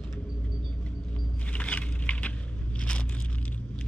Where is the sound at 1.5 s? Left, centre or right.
Left.